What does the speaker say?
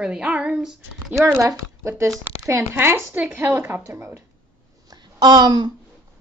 For the arms, you are left with this fantastic helicopter mode.